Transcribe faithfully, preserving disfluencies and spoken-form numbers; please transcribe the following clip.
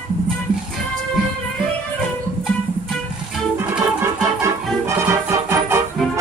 (no speech)